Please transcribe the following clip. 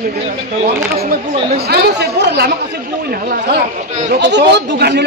Amo se borok lama kasui bui na hala. Abo bo dukan.